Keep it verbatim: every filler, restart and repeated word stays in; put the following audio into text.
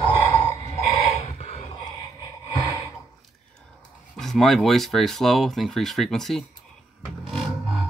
This is my voice, very slow, with increased frequency.